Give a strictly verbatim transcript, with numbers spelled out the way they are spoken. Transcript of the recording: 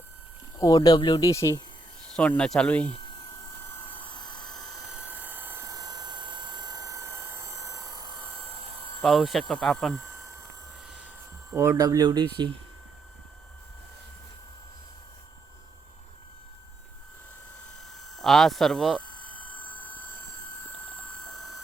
O W D C सोडणं चालू आहे. पाहू शकतात आपण O W D C. हा सर्व.